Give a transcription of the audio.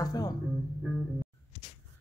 Film.